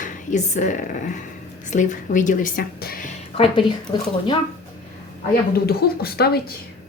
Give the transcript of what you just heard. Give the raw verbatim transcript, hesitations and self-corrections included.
Із е, слив виділився. Хай пиріг вихолоня, а я буду в духовку ставити.